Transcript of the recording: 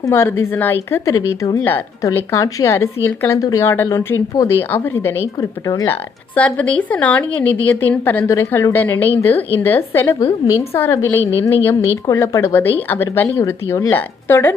குமார் திசநாயக்க தெரிவித்துள்ளார். தொலைக்காட்சி அரசியல் கலந்துரையாடல் ஒன்றின் போதே அவர் இதனை குறிப்பிட்டுள்ளார். சர்வதேச நாணய நிதியத்தின் பரிந்துரைகளுடன் இணைந்து இந்த செலவு மின்சார விலை நிர்ணயம் மேற்கொள்ளப்படுவதை அவர் வலியுறுத்தியுள்ளார். தொடர்.